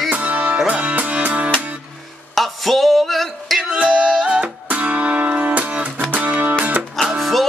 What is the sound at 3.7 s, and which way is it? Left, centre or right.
Music, right.